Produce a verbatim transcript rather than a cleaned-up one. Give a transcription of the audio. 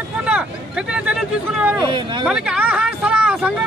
కఠిన చర్యలు తీసుకునేవారు. మనకి ఆహార సలహా సంఘం.